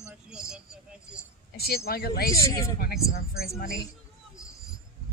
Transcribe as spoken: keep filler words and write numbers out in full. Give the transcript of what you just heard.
If she had longer legs, she gives Cornix a run for his money.